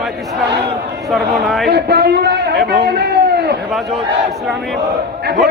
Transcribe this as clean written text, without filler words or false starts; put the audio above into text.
জামায়াত ইসলামী চরমোনাই এবং হেফাজত ইসলামী।